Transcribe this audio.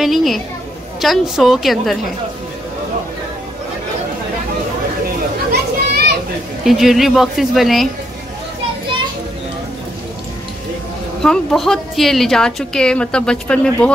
नहीं है, चंद सौ के अंदर है। ये ज्वेलरी बॉक्सेस बने, हम बहुत ये ले जा चुके हैं, मतलब बचपन में बहुत।